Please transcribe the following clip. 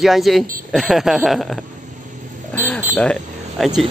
Chưa anh chị? Đấy, anh chị.